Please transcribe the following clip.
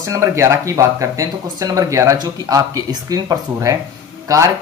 Question number 11 की बात करते हैं तो क्वेश्चन नंबर 11 जो कि आपके स्क्रीन पर शो है, कार्य।